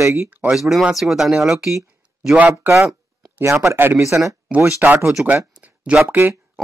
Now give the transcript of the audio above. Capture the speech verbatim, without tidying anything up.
जाएगी। और इस वीडियो में आपसे बताने वाला हूँ कि जो आपका यहाँ पर एडमिशन है वो स्टार्ट हो चुका है। जो आपके।